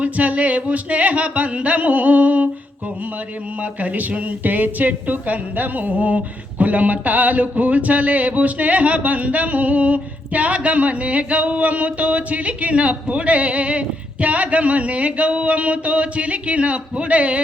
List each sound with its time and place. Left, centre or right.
0.0 s speech: right
3.6 s speech: right